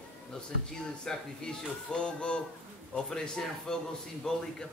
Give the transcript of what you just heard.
No sentido de sacrifício, fogo, oferecer fogo simbólico.